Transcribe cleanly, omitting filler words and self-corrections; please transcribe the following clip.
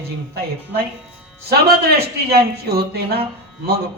जिंकता येत नाही. समदृष्टी ज्यांची होते ना, मग.